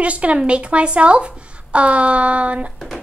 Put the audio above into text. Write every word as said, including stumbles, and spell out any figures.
Just gonna make myself an